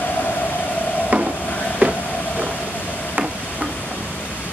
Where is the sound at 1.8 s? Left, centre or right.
Right.